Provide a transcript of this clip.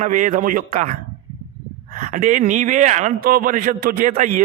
వేదము యొక్క అంటే నీవే అనంతోపనిషత్తు చేత.